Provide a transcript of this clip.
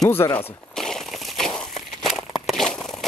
Ну, зараза.